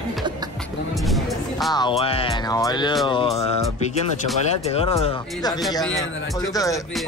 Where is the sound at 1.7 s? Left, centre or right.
Centre.